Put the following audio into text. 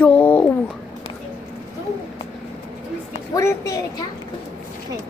Go. What if they attack? Okay.